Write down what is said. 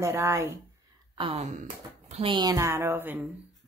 That I plan out of and